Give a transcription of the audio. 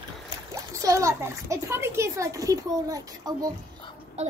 So like this, it probably gives like people like a.